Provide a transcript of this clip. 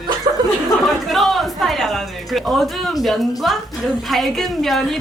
그런 스타일이야 나는. 어두운 면과 이런 밝은 면이.